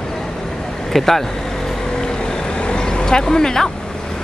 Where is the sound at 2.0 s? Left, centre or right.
Centre.